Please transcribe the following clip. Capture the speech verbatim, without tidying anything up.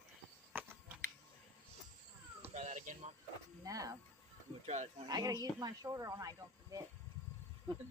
Try that again, Mom. No. You wanna try that twenty? I gotta use my shoulder all night, don't forget.